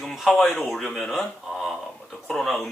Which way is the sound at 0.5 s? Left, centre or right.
Centre.